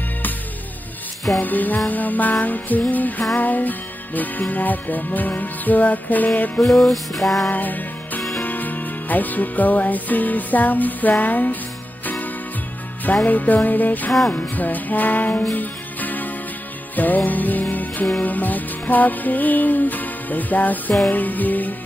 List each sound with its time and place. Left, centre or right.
1.4 s music: left
6.6 s music: centre
7.4 s music: left
13.0 s music: left